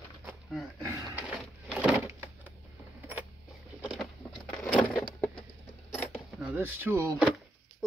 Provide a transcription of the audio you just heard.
All right. Now this tool.